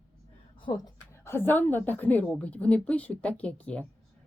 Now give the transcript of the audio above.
От. А Занна так не робить. Вони пишуть так, як є.